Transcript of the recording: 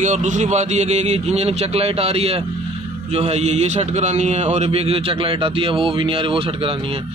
और दूसरी बात यह कि engine check light आ रही है जो है ये सेट करानी है, और अभी एक चेक लाइट आती है वो भी नहीं आ रही, वो सेट करानी है।